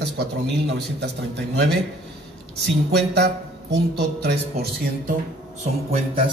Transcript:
4.939, 50.3% son cuentas.